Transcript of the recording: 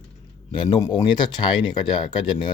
เนื้อนุ่มองค์นี้ถ้าใช้เนี่ยก็จะเนื้อ